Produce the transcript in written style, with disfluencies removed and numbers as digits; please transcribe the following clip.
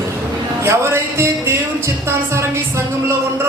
ఎవరైతే దేవుని చిత్తానుసారంగా ఈ సంఘంలో ఉండరో.